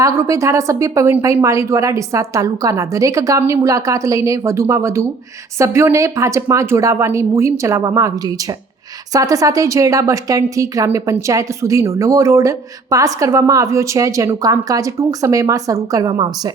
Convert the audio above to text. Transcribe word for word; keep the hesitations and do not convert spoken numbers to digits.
ભાગરૂપે ધારાસભ્ય પ્રવીણભાઈ માળી દ્વારા ડીસા તાલુકાના દરેક ગામની મુલાકાત લઈને વધુમાં વધુ સભ્યોને ભાજપમાં જોડાવાની મુહિમ ચલાવવામાં આવી રહી છે. સાથે સાથે ઝેરડા બસ સ્ટેન્ડથી ગ્રામ્ય પંચાયત સુધીનો નવો રોડ પાસ કરવામાં આવ્યો છે, જેનું કામકાજ ટૂંક સમયમાં શરૂ કરવામાં આવશે.